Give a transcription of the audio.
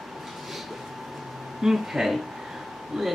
Okay.